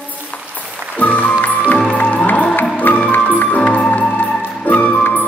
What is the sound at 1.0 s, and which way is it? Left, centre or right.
Music, left.